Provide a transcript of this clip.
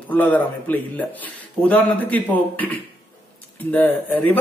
பொருளாதார அமைப்புல இல்லை. இப்போ உதாரணத்துக்கு இப்போ இந்த ரிவர்